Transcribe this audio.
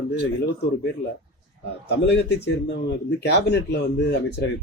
வந்து 71 பேர்ல தமிழகத்தை சேர்ந்தவங்க வந்து கேபினெட்ல வந்து அமைச்சரவை.